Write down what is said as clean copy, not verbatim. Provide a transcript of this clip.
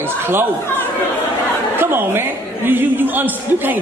Clothes. Come on, man. You can't.